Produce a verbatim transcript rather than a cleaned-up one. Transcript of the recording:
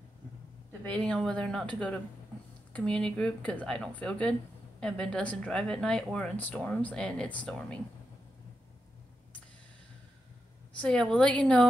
Debating on whether or not to go to community group because I don't feel good, and Ben doesn't drive at night or in storms, and it's storming. So yeah, we'll let you know.